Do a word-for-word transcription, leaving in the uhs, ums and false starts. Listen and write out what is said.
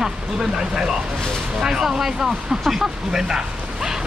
牛鞭蛋知无？外送外送。牛鞭蛋。